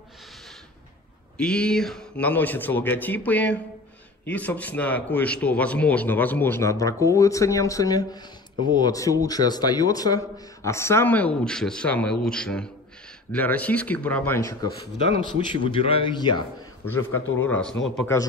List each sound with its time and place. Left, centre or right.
1.4 s a man's voice: centre
15.0 s a man's voice: centre
17.4 s a man's voice: centre